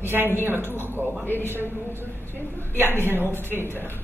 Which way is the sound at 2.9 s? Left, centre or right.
Right.